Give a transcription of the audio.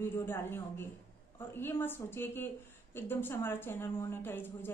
Video डालनी होगी। और ये मत सोचिए कि एकदम से हमारा चैनल मोनेटाइज हो जाए।